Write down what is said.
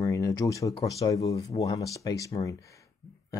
Marine, a Joytoy crossover with Warhammer Space Marine.